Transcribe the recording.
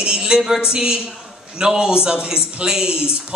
Liberty knows of his plays.